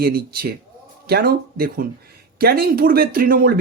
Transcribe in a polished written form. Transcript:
নিচ্ছে। কেন? দেখুন, ক্যানিং পূর্বের তৃণমূল।